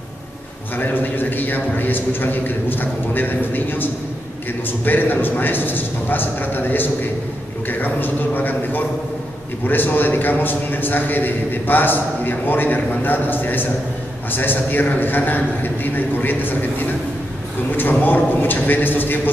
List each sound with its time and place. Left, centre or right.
0.7 s a man's voice: left
18.0 s a man's voice: left